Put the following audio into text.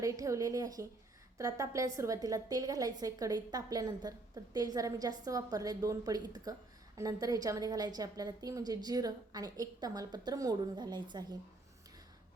कढई ठेवलेली आहे. तर आता आपल्याला सुरुवातीला तेल घालायचं आहे. कढई तापल्यानंतर तर तेल जरा मी जास्त वापरले, 2 पळी इतकं. आणि नंतर ह्याच्यामध्ये घालायचे आपल्याला ती म्हणजे जिरं आणि एक तमालपत्र मोडून घालायचं आहे.